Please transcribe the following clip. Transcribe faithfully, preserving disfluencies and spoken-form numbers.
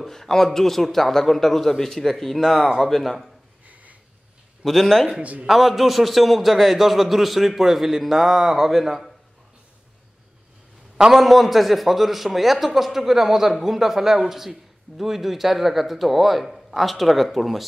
আমার জোশ উঠছে আধা ঘন্টা রোজা বেশি রাখি, না হবে না। বুঝেন নাই? আমার জোশ উঠছে অমুক জায়গায় দশ বার দুরূদ শরীফ পড়ে ফেলি, না হবে না। আমার মন চাইছে ফজরের সময় এত কষ্ট করে মজার ঘুমটা ফেলে উঠছি, দুই দুই চার রাকাতে তো হয়, আষ্ট রাকাত পড়বো।